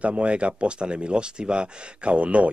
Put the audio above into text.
Mojega postane milostiva kao noj.